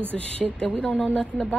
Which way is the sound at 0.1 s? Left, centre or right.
Left.